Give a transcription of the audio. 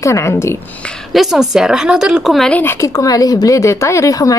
كان عندي. L'essentiel راح نهضر لكم عليه، نحكي لكم عليه ب les détails، ريحوا.